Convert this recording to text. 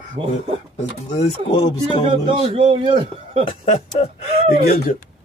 Na escola buscar um lanche. O João ali.